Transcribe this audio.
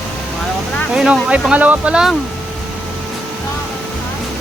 Pangalawa pa lang. Ayun oh, ay pangalawa pa lang.